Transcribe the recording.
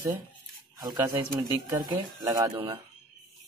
से हल्का सा इसमें डिग करके लगा दूंगा।